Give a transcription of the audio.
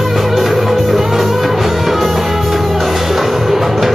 (no speech)